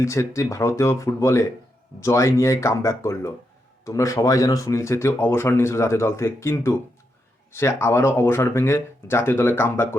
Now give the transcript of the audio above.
ছেত্রী ভারতীয় ফুটবলে জয় নিয়ে কামব্যাক করলো। তোমরা সবাই জানো সুনীল ছেত্রী অবসর নিয়েছিল জাতীয় দল থেকে, কিন্তু সে আবারও অবসর ভেঙে জাতীয় দলে কামব্যাক।